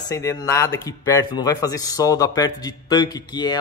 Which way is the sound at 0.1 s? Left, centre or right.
Centre.